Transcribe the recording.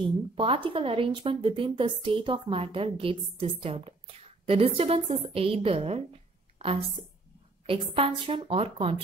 Particle arrangement within the state of matter gets disturbed. The disturbance is either as expansion or contraction.